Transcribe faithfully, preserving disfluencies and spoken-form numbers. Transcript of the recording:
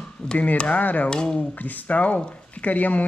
O demerara ou o cristal ficaria muito.